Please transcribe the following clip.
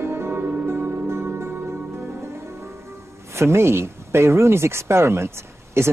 For me, Biruni's experiment is